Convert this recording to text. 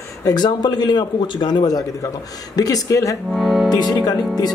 Example के लिए मैं आपको कुछ गाने बजा के दिखाता हूँ। देखिए स्केल है, तीसरी काली, तीसरी।